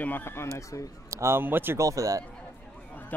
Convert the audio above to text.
On next week. What's your goal for that?